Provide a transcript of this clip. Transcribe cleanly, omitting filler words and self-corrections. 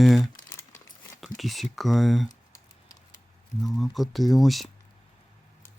Тут Ісікає. Давай подивимось.